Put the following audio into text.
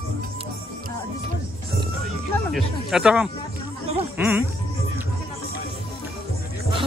Yes. Ito kam.